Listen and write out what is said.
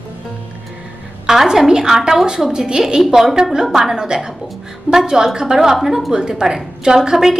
আজ আমি আটা ও সবজি দিয়ে এই পরোটাগুলো বানানো দেখাবো, বা জলখাবারও আপনারা বলতে পারেন। জলখাবারের।